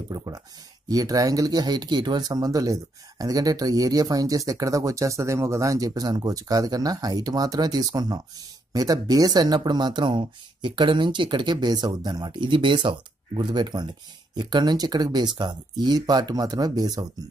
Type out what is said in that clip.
ఇప్పుడు కూడా ఈ ట్రయాంగిల్కి హైట్కి ఎటువంటి సంబంధం లేదు. ఎందుకంటే ఏరియా ఫైండ్ చేస్తే ఎక్కడ దాకా వచ్చేస్తుందేమో కదా అని చెప్పేసి అనుకోవచ్చు. కాదు కన్నా హైట్ మాత్రమే తీసుకుంటున్నాం. మిగతా బేస్ అన్నప్పుడు మాత్రం ఇక్కడ నుంచి ఇక్కడికే బేస్ అవుద్ది అనమాట. ఇది బేస్ అవ్వదు, గుర్తుపెట్టుకోండి. ఇక్కడ నుంచి ఇక్కడికి బేస్ కాదు, ఈ పార్ట్ మాత్రమే బేస్ అవుతుంది.